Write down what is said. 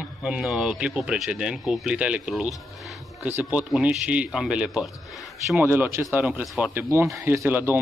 În clipul precedent cu plita Electrolux că se pot uni și ambele părți. Și modelul acesta are un preț foarte bun, este la